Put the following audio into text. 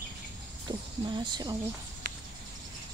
Tuh, Masya Allah.